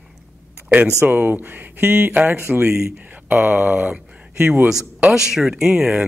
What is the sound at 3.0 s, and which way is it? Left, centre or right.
Speech, right.